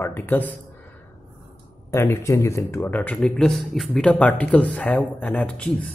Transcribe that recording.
Particles and it changes into a daughter nucleus. If beta particles have energies